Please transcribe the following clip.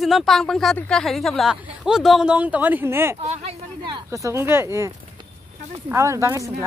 Non pang pang kha ka hai sabla. O dong dong tongani hine. Kusung ge. Awan bang sabla.